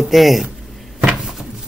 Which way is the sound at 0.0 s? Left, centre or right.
Centre.